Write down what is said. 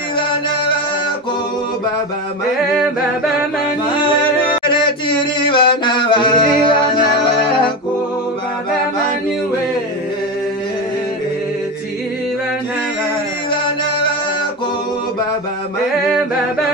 Vana vako Baba. Baba Manuel. Tiri vana vako Baba Manuel. Tiri vana vako Baba. Baba.